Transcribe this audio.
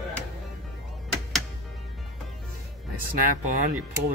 They snap on, you pull